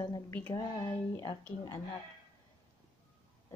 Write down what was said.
Nagbigay, aking anak.